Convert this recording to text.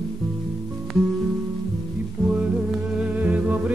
Y puedo abrir.